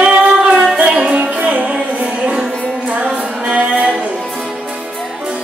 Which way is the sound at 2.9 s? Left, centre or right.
Right.